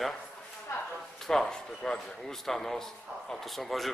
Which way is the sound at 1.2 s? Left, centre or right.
Centre.